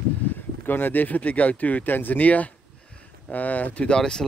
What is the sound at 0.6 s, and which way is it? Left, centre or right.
Speech, left.